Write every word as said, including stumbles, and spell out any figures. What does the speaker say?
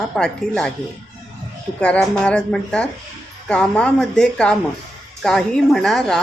पाठी लागे. तुकाराम महाराज म्हणतात, कामामध्ये काम काही म्हणा राम.